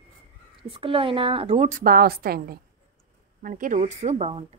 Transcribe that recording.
ఇసుకలో అయినా రూట్స్ బాగా వస్తాయండి, మనకి రూట్స్ బాగుంటాయి.